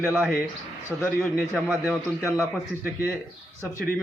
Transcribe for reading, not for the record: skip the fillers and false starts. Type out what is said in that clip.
आहे. सदर योजनेच्या माध्यमातून त्यांना 35% सबसिडी.